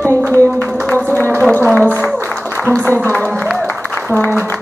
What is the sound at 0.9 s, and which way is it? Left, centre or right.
Music, left.